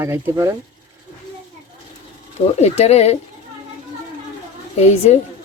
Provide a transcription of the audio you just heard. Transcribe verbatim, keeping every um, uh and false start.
লাগাইতে পারেন। তো এটারে এই যে।